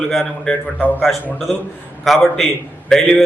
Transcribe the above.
కానీ ఉండేటువంటి అవకాశం ఉండదు. కాబట్టి డైలీ.